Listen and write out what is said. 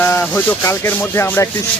হয়তো কালকের মধ্যে আমরা একটি।